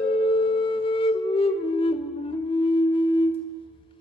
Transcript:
(no speech)